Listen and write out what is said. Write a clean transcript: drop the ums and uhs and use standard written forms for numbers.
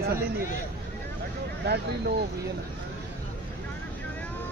चल ही नहीं रहे, बैटरी लो हो गई है।